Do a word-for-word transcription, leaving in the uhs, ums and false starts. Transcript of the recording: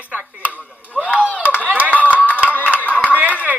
Acting ever, guys. Amazing.